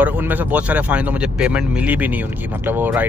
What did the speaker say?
और उनमें से बहुत सारे फाइन तो मुझे पेमेंट मिली भी नहीं उनकी, मतलब वो राइट।